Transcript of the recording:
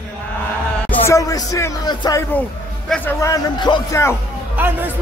So we're sitting at the table. There's a random cocktail and there's